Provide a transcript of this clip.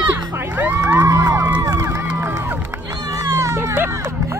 Find it?